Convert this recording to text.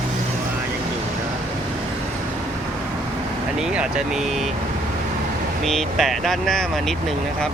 ตัวยังอยู่นะครับ อันนี้อาจจะมีแตะด้านหน้ามานิดนึงนะครับ